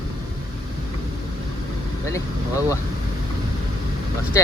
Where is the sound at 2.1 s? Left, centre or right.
Centre.